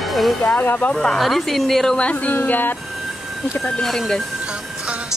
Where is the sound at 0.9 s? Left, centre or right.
Centre.